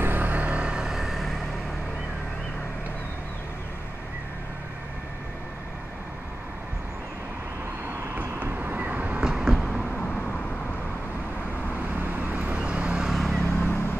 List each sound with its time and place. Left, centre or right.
0.0 s vehicle: right; by 1.3 s centre
8.1 s vehicle: right
9.2 s a sound: centre
12.0 s vehicle: right
12.5 s vehicle: centre
13.1 s vehicle: centre
13.6 s vehicle: left